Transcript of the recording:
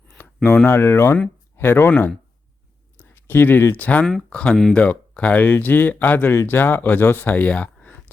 노날론 헤로는 기릴찬 컨덕 갈지 아들자 어조사야.